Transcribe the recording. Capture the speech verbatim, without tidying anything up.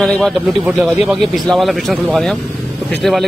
के बाद W T forty लगा दिया। बाकी पिछला वाला पिस्टन खुलवा रहे हैं हम, तो पिछले वाले।